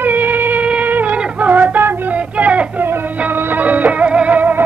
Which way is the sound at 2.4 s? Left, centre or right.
Right.